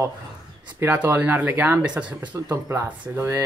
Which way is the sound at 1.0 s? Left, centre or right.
Right.